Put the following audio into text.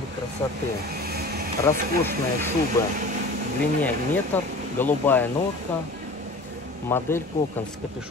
Красоты. Роскошная шуба в длине метр, голубая норка, модель кокон с капюшоном.